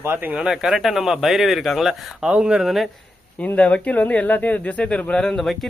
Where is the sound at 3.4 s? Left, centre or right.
Left.